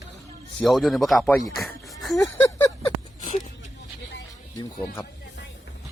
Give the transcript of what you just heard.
เสียวอยู่ในประกล้าปล่อยอีก ริมโขงครับ